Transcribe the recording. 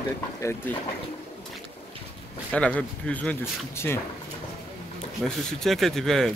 D'être aidée. Elle avait besoin de soutien. Mais ce soutien qu'elle devait